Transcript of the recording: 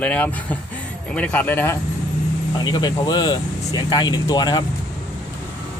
เลยนะครับ ยังไม่ได้ขัดเลยนะฮะ ฝั่งนี้ก็เป็น power เสียงกลางอีกหนึ่งตัวนะครับ